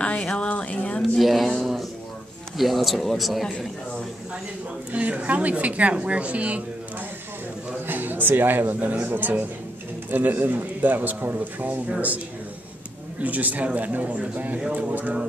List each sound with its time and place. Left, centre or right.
0.0 s a sound: left
1.1 s a sound: centre
2.5 s speech: centre
3.4 s speech: centre
4.9 s speech: right
7.8 s a man's voice: right
13.2 s speech: right